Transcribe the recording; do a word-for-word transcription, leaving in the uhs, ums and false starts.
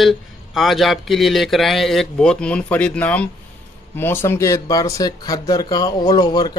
आज आपके लिए लेकर आए हैं एक बहुत मुनफरिद नाम, मौसम के एतबार से खद्दर का ऑल ओवर का।